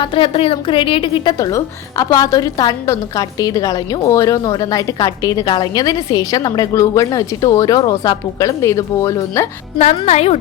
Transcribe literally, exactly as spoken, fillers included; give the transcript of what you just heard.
മാത്രമേ അത്രയും നമുക്ക് റെഡി ആയിട്ട് കിട്ടത്തുള്ളൂ. അപ്പോൾ അതൊരു തണ്ടൊന്ന് കട്ട് ചെയ്ത് കളഞ്ഞു. ഓരോന്നോരോന്നായിട്ട് കട്ട് ചെയ്ത് കളഞ്ഞതിന് ശേഷം നമ്മുടെ ഗ്ലൂ ഗണ്ണ് വെച്ചിട്ട് ഓരോ റോസാപ്പൂക്കളും ഇതുപോലെ ഒന്ന് നന്നായി.